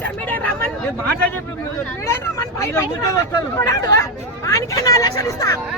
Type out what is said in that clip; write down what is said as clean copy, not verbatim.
Media రమ్మని. Media రమ్మని, బయటికి రమ్మని. ఆయనకే 4 లక్షలు ఇస్తా.